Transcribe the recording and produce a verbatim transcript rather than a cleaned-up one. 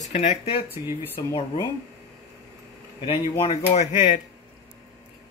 Disconnect it to give you some more room. And then you wanna go ahead.